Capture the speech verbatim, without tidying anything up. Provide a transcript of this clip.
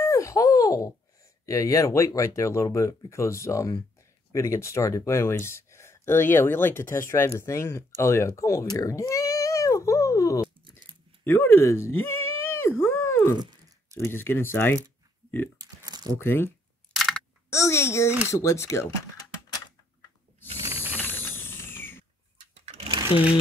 Yeah, you had to wait right there a little bit because, um, we had to get started. But anyways, uh, yeah, we like to test drive the thing. Oh, yeah, come over here. Yeah! Here it is. Yeah! So we just get inside. Yeah. Okay. Okay, guys, so let's go.